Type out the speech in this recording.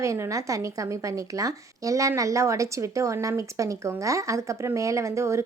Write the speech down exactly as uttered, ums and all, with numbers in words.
வேணும்னா தண்ணி கம்மி பண்ணிக்கலாம். எல்லாம் நல்லா உடச்சி விட்டு ஒன்றா மிக்ஸ் பண்ணிக்கோங்க. அதுக்கப்புறம் மேலே வந்து ஒரு